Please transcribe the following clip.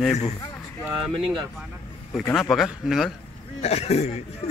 Ibu. Meninggal. Wih, kenapa kah meninggal?